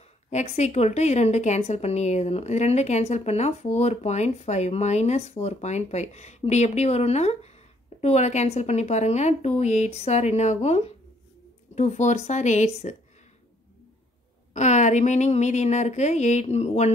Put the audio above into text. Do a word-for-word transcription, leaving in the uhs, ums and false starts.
X equal to இது ரெண்டு cancel பண்ணி எழுதணும். இது ரெண்டு கேன்சல் பண்ணால் four point five minus four point five. இப்படி எப்படி வரும்னா, டூவால் கேன்சல் பண்ணி பாருங்கள். Two eight sir என்ன ஆகும்? Two fours are eights. Remaining மீதி என்ன இருக்குது? Eight one.